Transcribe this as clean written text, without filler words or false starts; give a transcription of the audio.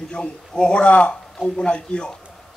중 보호라 통분할지요.